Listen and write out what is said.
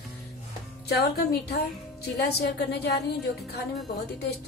चावल का मीठा चीला शेयर करने जा रही हूँ, जो कि खाने में बहुत ही टेस्टी।